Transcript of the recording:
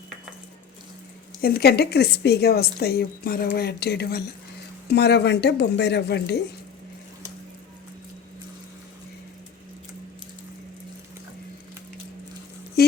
ఎందుకంటే క్రిస్పీగా వస్తాయి ఉప్మా రవ్వ యాడ్ చేయడం వల్ల. ఉప్మా రవ్వ అంటే బొంబాయి రవ్వ అండి. ఈ